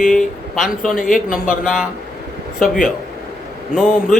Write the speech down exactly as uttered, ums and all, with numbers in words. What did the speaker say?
પાંચસો ને એક નંબરના સભ્યનું મૃત્યુ.